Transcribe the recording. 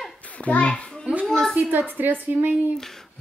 Frumos. Mușchi nu fii toate, trebuie să fii mai.